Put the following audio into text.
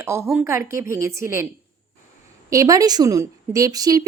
অহংকারকে ভেঙেছিলেন। এবারে শুনুন দেবশিল্পী।